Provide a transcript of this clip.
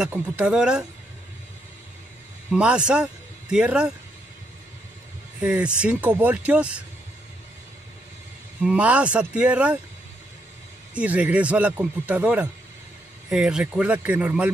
La computadora, masa, tierra, 5 voltios, masa, tierra y regreso a la computadora. Recuerda que normalmente